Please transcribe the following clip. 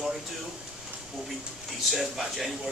To will be, he says, by January.